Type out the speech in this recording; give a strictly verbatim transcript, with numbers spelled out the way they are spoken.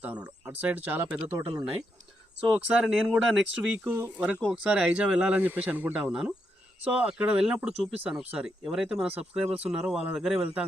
ఉన్నాడు. అటు సైడ్ చాలా పెద్ద తోటలు ఉన్నాయి. సో ఒకసారి నేను కూడా నెక్స్ట్ వీక్ వరకు ఒకసారి ఐజా వెళ్ళాలని చెప్పేసి అనుకుంటా ఉన్నాను. సో అక్కడ వెళ్ళినప్పుడు చూపిస్తాను ఒకసారి. ఎవరైతే మన సబ్స్క్రైబర్స్ ఉన్నారో వాళ్ళ దగ్గరే వెళ్తాం.